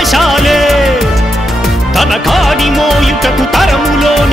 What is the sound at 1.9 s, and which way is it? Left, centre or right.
Music, centre.